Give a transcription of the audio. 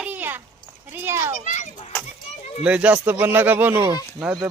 रिया रिया. लय जास्त पण नका बनवू, नाही तर.